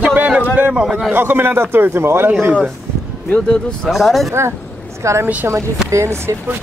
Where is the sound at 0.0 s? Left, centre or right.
Right.